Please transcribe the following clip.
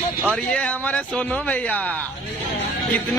और ये हमारे सोनू भैया कितना।